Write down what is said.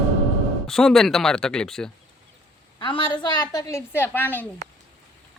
શું બેન તમારે તકલીફ છે? અમારે જો આ તકલીફ છે પાણીની.